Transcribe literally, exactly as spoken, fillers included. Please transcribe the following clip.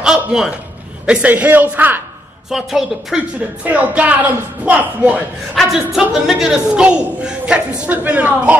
Up one. They say hell's hot. So I told the preacher to tell God I'm his plus one. I just took a nigga to school, catch him slipping in the park.